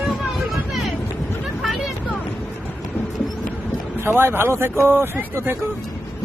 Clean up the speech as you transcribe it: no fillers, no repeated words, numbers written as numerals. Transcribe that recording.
সবাই ভালো থেকো, সুস্থ থেকো।